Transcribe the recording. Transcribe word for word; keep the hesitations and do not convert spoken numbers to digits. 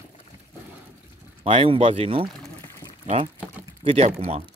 Mai ai un bazin, nu? Da? Cât e acum?